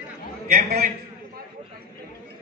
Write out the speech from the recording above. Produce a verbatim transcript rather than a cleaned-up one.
Game point.